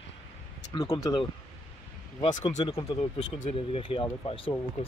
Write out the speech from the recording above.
No computador. Vá-se conduzir no computador, depois conduzir na vida real, epá, isto é uma coisa.